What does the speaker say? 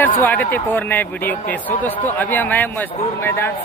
स्वागत है एक और नए वीडियो पे। सो दोस्तों अभी हम हैं मजदूर मैदान।